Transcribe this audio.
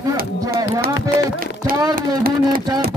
यहाँ पे चार लोगों ने चार।